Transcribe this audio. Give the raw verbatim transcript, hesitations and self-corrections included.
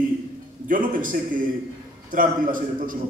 Yo no pensé que Trump iba a ser el próximo.